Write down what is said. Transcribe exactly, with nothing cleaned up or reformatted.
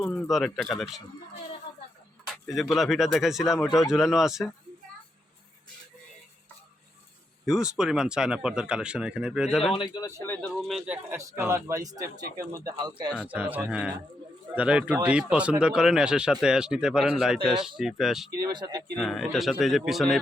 সুন্দর একটা কালেকশন। এই যে গোলাপিটা দেখাইছিলাম, ওইটাও ঝুলানো আছে। হিউজ পরিমাণ চায়না পর্দার কালেকশন এখানে পেয়ে যাবেন। অনেকজনের ছেলেদের রুমে অ্যাশ কালার বা স্টেপ চেকের মধ্যে হালকা অ্যাশ কালার আচ্ছা আচ্ছা হ্যাঁ, যারা একটু ডিপ পছন্দ করেন, অ্যাশের সাথে অ্যাশ নিতে পারেন, light ash, deep ash. ক্রিমের সাথে ক্রিম। হ্যাঁ, এটার সাথে এই যে পিছনে।